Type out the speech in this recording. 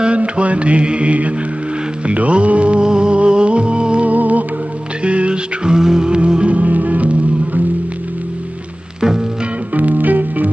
And 20, and oh, 'tis true.